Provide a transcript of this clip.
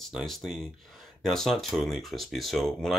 It's nicely, now it's not totally crispy. So when